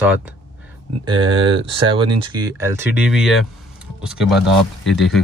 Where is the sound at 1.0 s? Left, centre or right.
Centre.